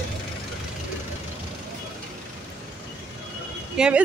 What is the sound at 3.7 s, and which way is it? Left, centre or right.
Speech, centre.